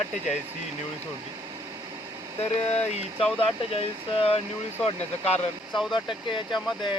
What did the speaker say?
48 ही निवळी सोडली. तर ही 1448 निवळी सोडण्याचं कारण 14% याच्यामध्ये.